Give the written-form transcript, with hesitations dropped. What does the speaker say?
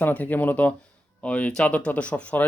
বিছানা থেকে মূলত ওই চাদর টাদর সব সরাই।